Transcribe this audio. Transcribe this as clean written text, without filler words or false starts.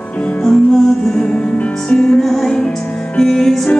A mother tonight is.